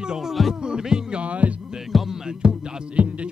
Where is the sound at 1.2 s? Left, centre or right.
Right.